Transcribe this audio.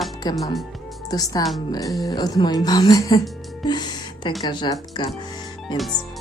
Żabkę mam. Dostałam od mojej mamy. Taka żabka, więc.